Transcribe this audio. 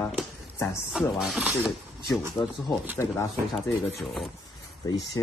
展示完这个酒的之后，再给大家说一下这个酒的一些。